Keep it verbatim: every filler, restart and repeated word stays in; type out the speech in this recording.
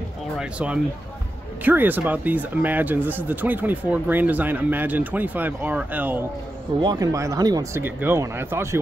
All right, so I'm curious about these Imagines. This is the twenty twenty-four Grand Design Imagine twenty-five R L. We're walking by, the honey wants to get going. I thought she